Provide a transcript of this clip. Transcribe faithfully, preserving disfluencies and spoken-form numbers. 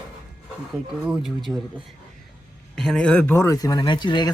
কই কই ও জু জু এখানে ওই বড় হয়েছে, মানে ম্যাচিউর হয়ে গেছে।